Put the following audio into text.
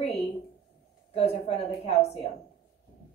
3 goes in front of the calcium.